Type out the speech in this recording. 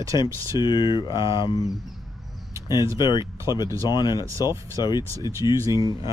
Attempts to, and it's a very clever design in itself. So it's using